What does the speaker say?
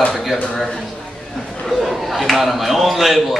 Off of Geffen Records. Came out on my own label.